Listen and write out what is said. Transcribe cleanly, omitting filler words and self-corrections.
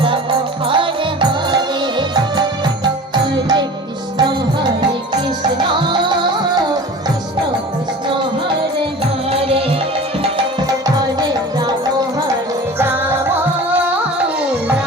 Ram Hare Hare. Hare Krishna Hare Krishna Krishna Krishna Hare Hare, Hare Ram Hare Ram.